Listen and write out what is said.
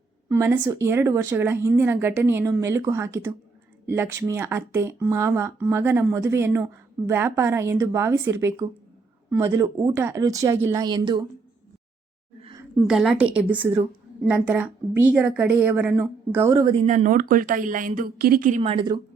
ಮನಸ್ಸು 2 ವರ್ಷಗಳ ಹಿಂದಿನ ಘಟನೆಯನ್ನು ಮೆಲುಕು ಹಾಕಿತು. ಲಕ್ಷ್ಮಿಯ ಅತ್ತೆ ಮಾವ ಮಗನ ಮದುವೆಯನ್ನು ವ್ಯಾಪಾರ ಎಂದು ಭಾವಿಸಿರಬೇಕು. ಮೊದಲು ಊಟ ರುಚಿಯಾಗಿಲ್ಲ ಎಂದು ಗಲಾಟೆ ಎಬ್ಬಿಸಿದ್ರು. ನಂತರ ಬೀಗರ ಕಡೆಯವರನ್ನು ಗೌರವದಿಂದ ನೋಡ್ಕೊಳ್ತಾ ಇಲ್ಲ ಎಂದು ಕಿರಿಕಿರಿ ಮಾಡಿದ್ರು.